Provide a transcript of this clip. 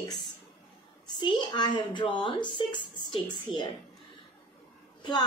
See, I have drawn 6 sticks here.